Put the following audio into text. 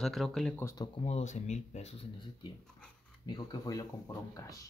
Creo que le costó como 12,000 pesos en ese tiempo. Dijo que fue y lo compró en cash.